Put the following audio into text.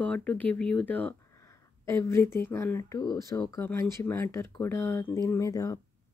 God to give you the everything అన్నట్టు. So ఒక మంచి మ్యాటర్ కూడా దీని మీద.